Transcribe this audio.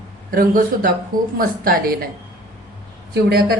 रंगसुद्धा खूप मस्त आलेला आहे. चिवड्या.